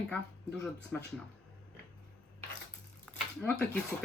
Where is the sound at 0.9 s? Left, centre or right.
Centre.